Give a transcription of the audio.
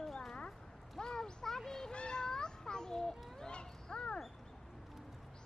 はねえ、二人いるよ、二人。うん。